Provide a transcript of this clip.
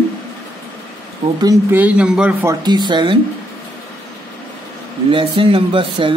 Open page number 47, lesson number 7.